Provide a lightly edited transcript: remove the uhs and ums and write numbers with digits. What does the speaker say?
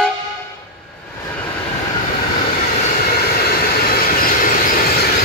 (no speech)